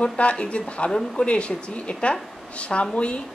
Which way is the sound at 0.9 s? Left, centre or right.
Left.